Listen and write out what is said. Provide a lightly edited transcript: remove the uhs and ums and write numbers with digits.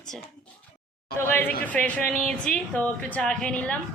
তো গাইজ একটু ফ্রেশ হয়ে নিয়েছি, তো একটু চা খেয়ে নিলাম।